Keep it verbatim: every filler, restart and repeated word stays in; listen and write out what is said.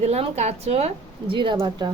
দিলাম কাঁচা জিরা বাটা।